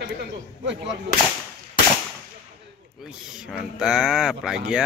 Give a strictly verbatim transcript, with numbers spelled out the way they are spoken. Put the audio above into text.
Wih, mantap lagi ya.